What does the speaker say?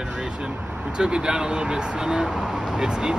Generation. We took it down a little bit slimmer. It's